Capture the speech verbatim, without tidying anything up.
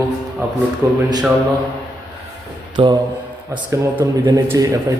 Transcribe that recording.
Upload করবো ইনশাআল্লাহ। তো আজকের মতন বিদায় নিচ্ছি। এফআই।